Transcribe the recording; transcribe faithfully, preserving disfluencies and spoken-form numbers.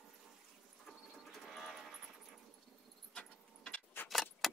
(no speech)